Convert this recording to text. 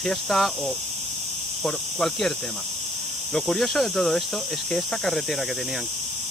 Fiesta o por cualquier tema. Lo curioso de todo esto es que esta carretera que tenían.